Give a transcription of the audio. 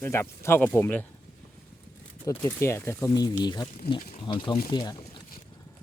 ระดับเท่ากับผมเลย ต้นเตี้ยๆแต่ก็มีหวีครับเนี่ยหอมทองเตี้ย